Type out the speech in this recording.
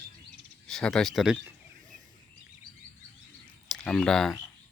27 তারিখ আমরা।